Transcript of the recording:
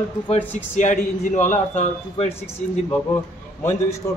2.6 CRD इन्जिनवाला अर्थात् 2.6 engine भएको महिन्द्रा।